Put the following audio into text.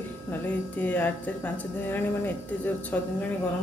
ନହେଲେ ଏତେ 8 4 5 ଦିନ ହେଲାଣି, ମାନେ ଏତେ ଜୋର 6 ଦିନ ହେଲାଣି ଗରମ।